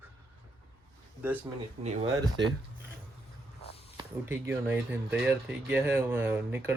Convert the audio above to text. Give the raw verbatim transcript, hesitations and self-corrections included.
દસ મિનિટની વાર છે. ઉઠી ગયો, નાહી થઈને તૈયાર થઈ ગયા છે, હવે નીકળ.